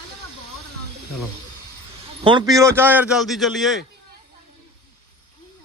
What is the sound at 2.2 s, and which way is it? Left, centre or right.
A man's voice, centre.